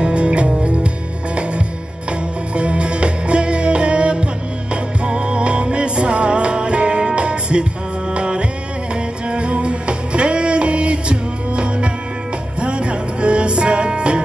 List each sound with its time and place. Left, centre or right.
0.0 s music: right
2.5 s music: right